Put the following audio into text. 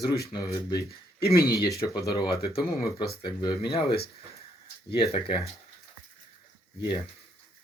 Зручно, якби, і мені є що подарувати, тому ми просто якби обмінялись. Є таке. Є.